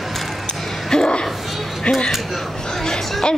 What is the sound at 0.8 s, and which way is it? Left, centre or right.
Speech, left.